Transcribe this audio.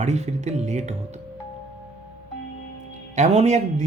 বাড়ি ফিরতে লেট হতো। এমনই এক।